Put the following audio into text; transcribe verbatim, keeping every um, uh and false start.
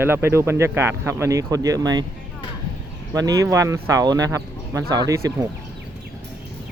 ดี๋ยวเราไปดูบรรยากาศครับ วันนี้คนเยอะไหม วันนี้วันเสาร์นะครับ วันเสาร์ที่สิบหก